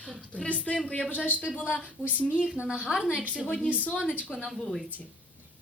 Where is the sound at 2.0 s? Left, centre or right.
Right.